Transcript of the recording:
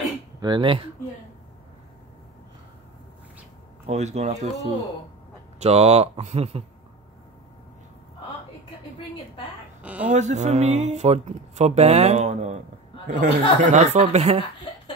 Really? Yeah. Oh, he's going after the food. Jaw. Oh, you bring it back. Oh, is it for me? For Ben? Oh, no, no. Not for Ben.